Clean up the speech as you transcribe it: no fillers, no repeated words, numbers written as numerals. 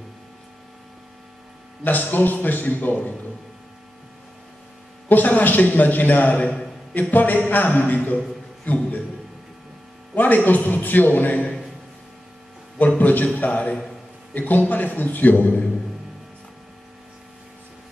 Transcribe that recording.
Nascosto e simbolico. Cosa lascia immaginare e quale ambito chiude? Quale costruzione vuol progettare e con quale funzione?